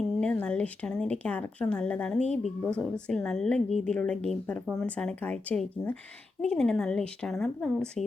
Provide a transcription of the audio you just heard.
നിന്നെ നല്ല ഇഷ്ടമാണ്, നിന്റെ ക്യാരക്ടർ നല്ലതാണ്, നീ ബിഗ് ബോസ് ഹൗസിൽ നല്ല രീതിയിലുള്ള ഗെയിം പെർഫോമൻസ് ആണ് കാഴ്ചവെക്കുന്നത്, എനിക്ക് നിന്നെ നല്ല ഇഷ്ടമാണ്. അപ്പോൾ നമ്മൾ ശ്രീ.